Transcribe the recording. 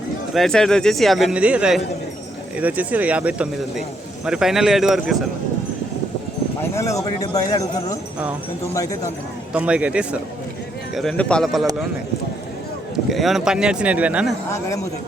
Right side వచ్చేసి 58, ఇది వచ్చేసి 59 ఉంది. మరి ఫైనల్ ఏడు వరకు ఇస్తారు? ఫైనల్ 1.75 అడుగుతున్నారు. మేము 90 అయితే అంటున్నాం. 90కి అయితే ఇస్తారు. ఓకే, రెండు పాల పళ్ళలో ఉన్నాయి. ఓకే, ఏమైనా పని నేర్చినట్టువేనా? గడెం పోతాయి.